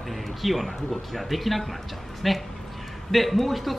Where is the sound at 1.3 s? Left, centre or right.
Centre.